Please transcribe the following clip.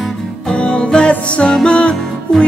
All that summer.